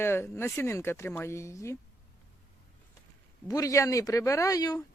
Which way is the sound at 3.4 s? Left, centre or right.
Left.